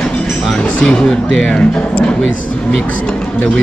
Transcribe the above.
And seafood there with mixed.